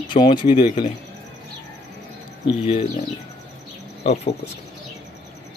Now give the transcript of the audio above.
चोंच भी देख लें, ये लें जी, अब फोकस।